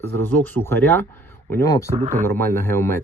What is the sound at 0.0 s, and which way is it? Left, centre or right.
Speech, centre.